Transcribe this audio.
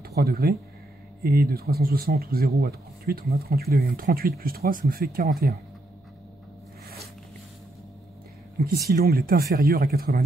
3 degrés. Et de 360 ou 0 à 38, on a 38 degrés. Donc 38 plus 3, ça nous fait 41. Donc ici, l'angle est inférieur à 90.